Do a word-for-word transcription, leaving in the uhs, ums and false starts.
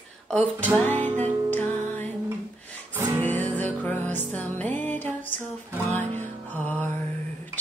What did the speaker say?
Of twilight time steals across the meadows of my heart.